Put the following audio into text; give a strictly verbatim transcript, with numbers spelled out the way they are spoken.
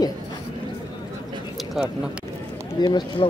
काटना। ये मैं थोड़ा।